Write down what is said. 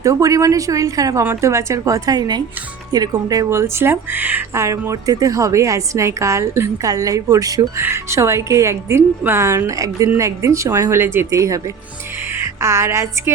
পরিমাণে শরীর খারাপ, আমার তো বাঁচার কথাই নাই, এরকমটাই বলছিলাম। আর মরতে তো হবে, আজ নাই কাল, কাল নাই পরশু, সবাইকে একদিন একদিন না একদিন সময় হলে যেতেই হবে। আর আজকে।